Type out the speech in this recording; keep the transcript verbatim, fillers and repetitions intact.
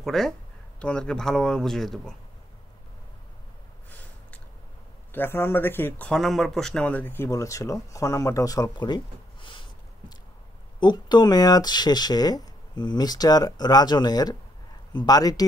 করে তোমাদেরকে ভালোভাবে বুঝিয়ে দেব। তো এখন আমরা দেখি খ নম্বর প্রশ্নে আমাদেরকে কি বলেছিল। খ নম্বরটাও সলভ করি। উক্ত মেয়াদ শেষে মিস্টার রাজনের বাড়িটি।